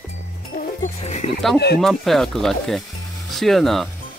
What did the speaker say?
땅 그만 파야 할 것 같아. 수연아.